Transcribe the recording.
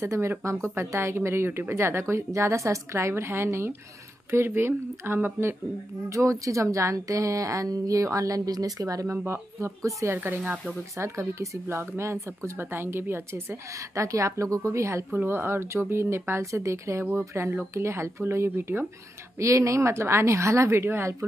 तो हमको पता है कि मेरे यूट्यूब पे ज़्यादा सब्सक्राइबर है नहीं, फिर भी हम अपने जो चीज़ हम जानते हैं एंड ये ऑनलाइन बिजनेस के बारे में हम सब कुछ शेयर करेंगे आप लोगों के साथ कभी किसी ब्लॉग में, एंड सब कुछ बताएंगे भी अच्छे से, ताकि आप लोगों को भी हेल्पफुल हो और जो भी नेपाल से देख रहे हैं वो फ्रेंड लोग के लिए हेल्पफुल हो ये वीडियो। ये नहीं मतलब आने वाला वीडियो हेल्पफुल।